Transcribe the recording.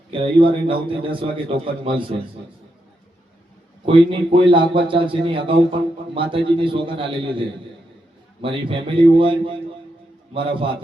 કે રવિવારે 9 થી 10 વાગે ટોકન મળશે. કોઈની કોઈ લાગવા ચાલશે નહીં. અગાઉ પણ માતાજીની સોગન આલેલી છે. મારી ફેમિલી હોય, મારા ફાધર.